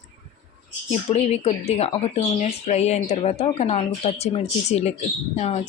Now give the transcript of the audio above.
ఇప్పుడు ఇవి కొద్దిగా ఒక 2 మినిట్స్ ఫ్రై అయిన తర్వాత ఒక 4 పచ్చిమిర్చి.